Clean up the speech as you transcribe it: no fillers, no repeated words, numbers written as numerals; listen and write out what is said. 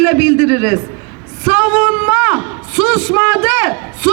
Bildiririz. Savunma susmadı.